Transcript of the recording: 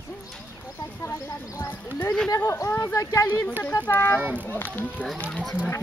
Le numéro 11, Kaline, se prépare.